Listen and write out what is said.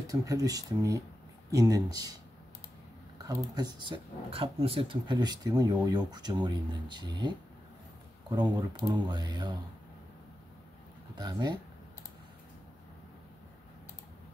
Septum pellucidum이 있는지, cavum septum pellucidum은 요 구조물이 있는지 그런 거를 보는 거예요. 그 다음에.